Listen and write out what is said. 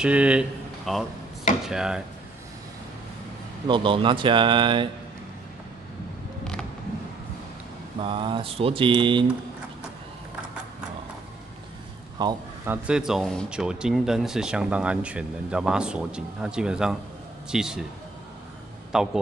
是，好，收起来，漏斗拿起来，把它锁紧。好，那这种酒精灯是相当安全的，你只要把它锁紧，它基本上即使倒过。